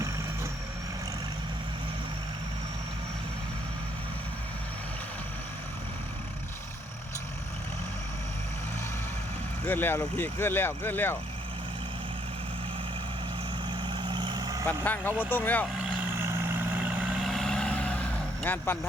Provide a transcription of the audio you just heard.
เกินแล้วลูกพี่ เกินแล้ว เกินแล้ว ปั่นทางเขาบ่ตรงแล้ว งานปั่นท